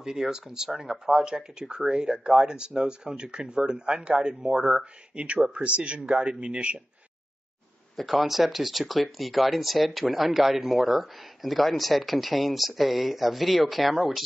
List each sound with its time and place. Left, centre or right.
0.0 s speech: centre
5.1 s speech: right
7.9 s speech: centre